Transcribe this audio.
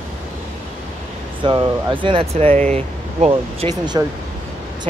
So I was doing that today. Well, Jason showed.